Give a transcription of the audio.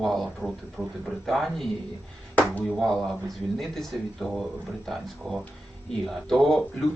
Проти Британії і воювала, аби звільнитися від того британського іга, то люди.